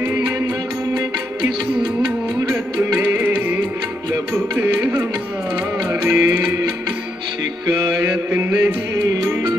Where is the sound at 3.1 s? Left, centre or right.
Right.